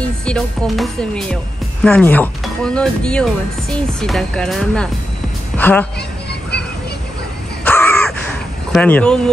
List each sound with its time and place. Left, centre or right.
0.2 s a woman's voice: centre
7.6 s crow: centre
8.7 s speech: centre